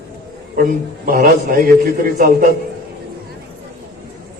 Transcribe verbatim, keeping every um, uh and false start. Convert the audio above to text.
पण महाराज नाही घेतली तरी चालतात.